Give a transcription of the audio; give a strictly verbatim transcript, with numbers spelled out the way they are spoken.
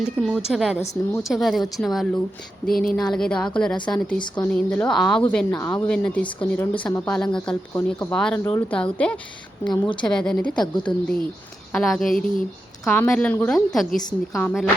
అందుకే మూర్ఛ వ్యాధి వస్తుంది. మూర్ఛ వ్యాధి వచ్చిన వాళ్ళు దీన్ని నాలుగైదు ఆకుల రసాన్ని తీసుకొని ఇందులో ఆవు వెన్న ఆవు వెన్న తీసుకొని రెండు సమపాలంగా కలుపుకొని ఒక వారం రోజులు తాగితే మూర్ఛ వ్యాధి అనేది తగ్గుతుంది. అలాగే ఇది కామెర్లను కూడా తగ్గిస్తుంది. కామెర్లు.